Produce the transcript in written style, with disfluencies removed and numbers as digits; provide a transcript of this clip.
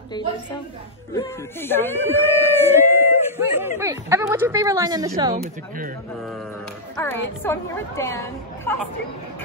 There you go. So. Hey guys. Wait, Evan, what's your favorite line in the show? All right, so I'm here with Dan. Costume.